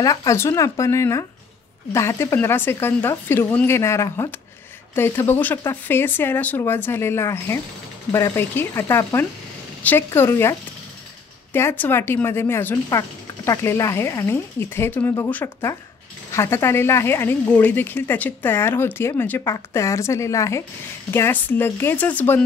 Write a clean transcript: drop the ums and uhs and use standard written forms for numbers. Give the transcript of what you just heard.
याला अजून आपण आहे ना 10 ते 15 सेकंद फिरवून घेणार आहोत. तर इथं बघू शकता फेस यायला सुरुवात झालेला आहे बऱ्यापैकी. आता आपण चेक करूयात. त्याच वाटीमध्ये मी अजून पाक टाकलेला आहे आणि इथे तुम्ही बघू शकता हातात आलेला आहे आणि गोळी देखील त्याची तयार होती आहे, म्हणजे पाक तयार झालेला आहे. गॅस लगेचच बंद.